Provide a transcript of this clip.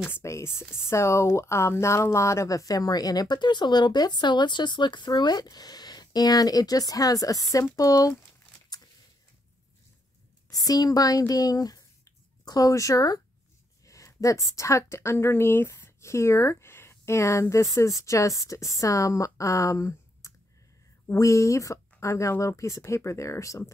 Space. So not a lot of ephemera in it, but there's a little bit. So let's just look through it. And it just has a simple seam binding closure that's tucked underneath here. And this is just some weave. I've got a little piece of paper there or something.